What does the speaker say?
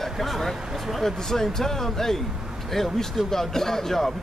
That's right. That's right. At the same time, hey, hell, we still got to do our job. We